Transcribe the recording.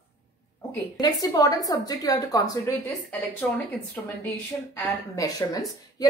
Okay, next important subject you have to consider it is electronic instrumentation and measurements. Here